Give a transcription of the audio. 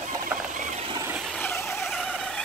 (no speech)